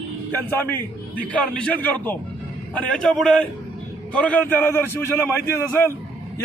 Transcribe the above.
त्यांचा आम्ही धिक्कार निषेध करतो. आणि याच्या पुढे खरोखर त्यांना जर शिवसेना माहिती असेल.